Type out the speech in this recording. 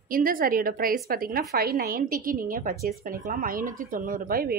இந்த சாரியோட ப்ரைஸ் பார்த்தீங்கன்னா 590க்கு நீங்கள் பர்ச்சேஸ் பண்ணிக்கலாம். 590 ரூபாய்.